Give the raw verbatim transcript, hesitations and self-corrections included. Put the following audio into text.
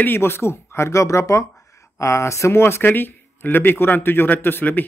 Bosku, harga berapa? Uh, semua sekali lebih kurang tujuh ratus lebih.